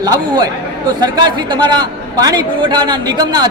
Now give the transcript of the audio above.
લાવવું હોય તો સરકારશ્રી તમારા પાણી પુરવઠાના નિગમના.